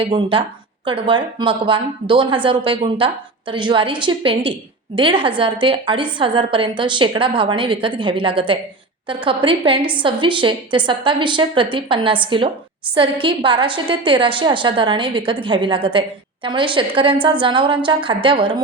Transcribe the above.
गुंठा, कडवळ मकवान 2000 रुपये गुंठा, तर ज्वारीची पेंडी 1500 ते 2500पर्यंत शेकडा भावाने विकत घ्यावी लागत आहे. तर खपरी पेंड 2600 ते 2700 प्रति 50 किलो, सरकी 1200 ते 1300 अशा दराने विकत घ्यावी लागत आहे. त्यामुळे शेतकऱ्यांचा जनावरांच्या खाद्यावर.